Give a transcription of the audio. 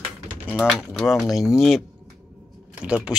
Нам главное не допустить.